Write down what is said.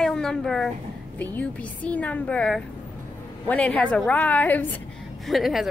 Number, the UPC number, when it has arrived,